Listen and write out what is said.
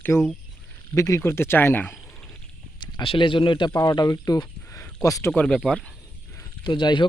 কেউ বিক্রি করতে চায় না। আসলে এই জন্য এটা পাওয়াটাও একটু কষ্টকর ব্যাপার। তো যাই হোক।